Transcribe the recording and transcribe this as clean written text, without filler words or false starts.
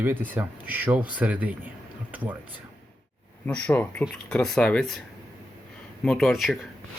Дивитися, що всередині твориться. Ну що, тут красавець, моторчик.